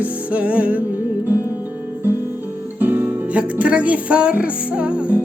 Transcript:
Sen, jak tragifarsa.